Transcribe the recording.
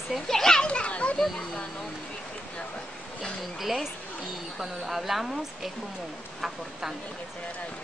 Y en inglés, y cuando lo hablamos es como acortando.